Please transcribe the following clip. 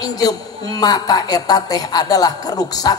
Injem, maka eta teh adalah keruksakan.